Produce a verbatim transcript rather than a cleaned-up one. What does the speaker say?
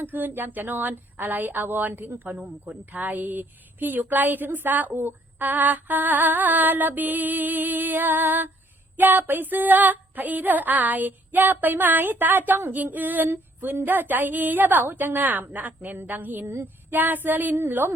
คืนยามจะนอน อะไรอาวรณ์ถึงพ่อหนุ่มคนไทย พี่อยู่ไกลถึงซาอุอาระเบีย อย่าไปเสือไผเด้ออาย อย่าไปหมายตาจ้องยิงอื่น ฝืนเด้อใจอย่าเบาจังน้ำหนักแน่นดังหิน อย่าเสือลินล้ม